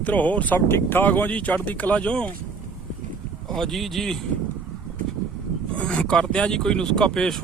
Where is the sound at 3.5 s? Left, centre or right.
Centre.